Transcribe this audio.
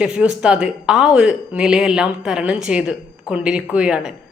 ഷെഫി ഉസ്താദ് ആ ഒരു നിലയെല്ലാം തരണം ചെയ്ത് കൊണ്ടിരിക്കുകയാണ്.